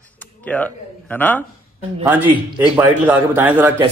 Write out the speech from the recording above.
क्या है ना? हाँ जी, एक बाइट लगा के बताएं जरा कैसे।